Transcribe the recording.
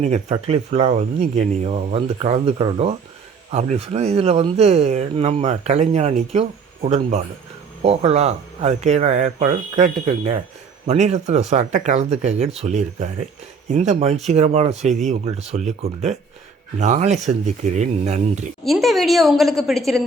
நீங்கள் தக்லீஃப்லாம் வந்து இங்கே நீங்கள் வந்து கலந்துக்கிறணும் அப்படின்னு சொன்னால், இதில் வந்து நம்ம கலைஞானிக்கும் உடன்பாடு, போகலாம், அதுக்கு நான் ஏற்பாடு கேட்டுக்கோங்க, மணிரத்னம் சார்கிட்ட கலந்துக்கங்கன்னு சொல்லியிருக்காரு. இந்த மகிழ்ச்சிகரமான செய்தியை உங்கள்கிட்ட சொல்லிக்கொண்டு நாளை சந்திக்கிறேன். நன்றி. இந்த வீடியோ உங்களுக்கு பிடிச்சிருந்தா.